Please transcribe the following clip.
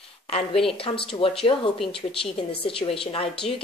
And when it comes to what you're hoping to achieve in the situation, I do